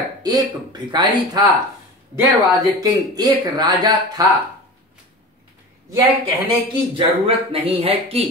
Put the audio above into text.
एक भिखारी था। There was a king, एक राजा था। यह कहने की जरूरत नहीं है कि।